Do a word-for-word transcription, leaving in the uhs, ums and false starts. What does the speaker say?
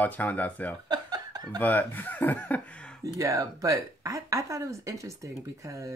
Challenge ourselves. But Yeah, but I, I thought it was interesting because.